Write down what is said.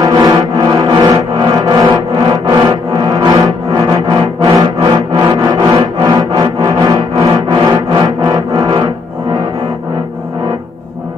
(no speech)